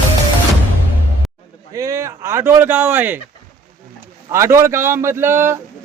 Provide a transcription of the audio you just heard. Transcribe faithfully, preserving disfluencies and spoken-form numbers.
हे आडोळ गाव आहे. आडोळ गावामधलं.